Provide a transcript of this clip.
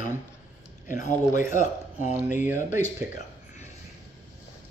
And all the way up on the bass pickup.